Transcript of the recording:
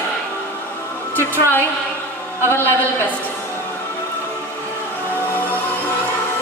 To try our level best.